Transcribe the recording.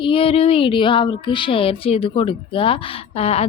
ഈ ഒരു വീഡിയോ അവർക്ക് ഷെയർ ചെയ്ത് കൊടുക്കുക.